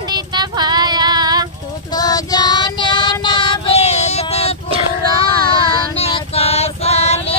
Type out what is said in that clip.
पंडित भया। तू तो जाने न वेद पुराण।